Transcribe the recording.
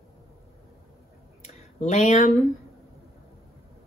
Lamb.